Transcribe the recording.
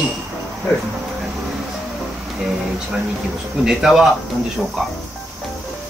そうですね。ありがとうございます。一番人気のこれネタは何でしょうか。